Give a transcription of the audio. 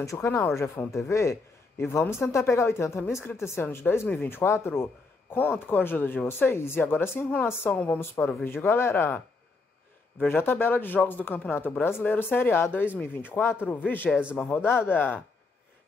O canal Jefão TV e vamos tentar pegar 80 mil inscritos esse ano de 2024. Conto com a ajuda de vocês. E agora, sem enrolação, vamos para o vídeo, galera. Veja a tabela de jogos do Campeonato Brasileiro Série A 2024, 20ª rodada.